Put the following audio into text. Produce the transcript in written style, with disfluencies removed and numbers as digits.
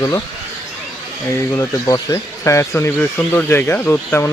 এইগুলোতে বসে। ছায়া সুনিবিড় সুন্দর জায়গা, রোদ তেমন।